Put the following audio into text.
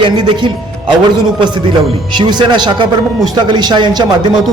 यांनी देखील आवर्जून उपस्थिती लावली. शिवसेना शाखा प्रमुख मुश्ताक अली शाह यांच्या माध्यमातून.